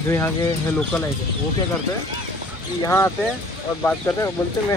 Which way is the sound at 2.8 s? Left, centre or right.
Centre.